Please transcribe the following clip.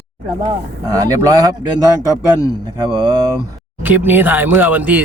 แล้วบ่ เรียบร้อยครับ เดินทางกลับกันนะครับผมคลิปนี้ถ่ายเมื่อวันที่